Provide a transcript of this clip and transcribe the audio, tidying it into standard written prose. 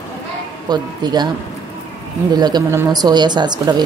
కొద్దిగా ఇందులోకి మనము సోయా సాస్ కూడా.